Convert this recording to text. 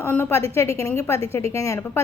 ഒന്ന് പതിച്ചടിക്കണമെങ്കിൽ പതിച്ചടിക്കാൻ. ഞാനിപ്പോൾ